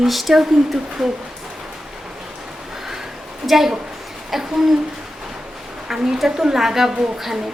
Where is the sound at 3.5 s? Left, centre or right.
Centre.